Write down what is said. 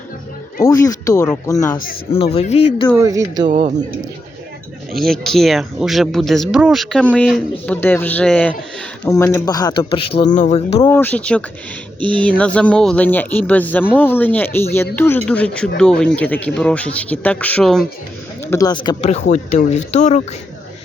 У вівторок у нас нове відео, яке вже буде з брошками, буде вже у мене багато прийшло нових брошечок і на замовлення, і без замовлення, і є дуже-дуже чудовенькі такі брошечки. Так що, будь ласка, приходьте у вівторок.